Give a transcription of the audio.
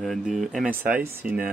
De MSI, c'est une